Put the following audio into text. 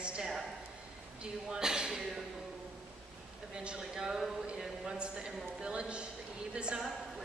Step. Do you want to eventually go and once the Emerald Village, the Eve is up?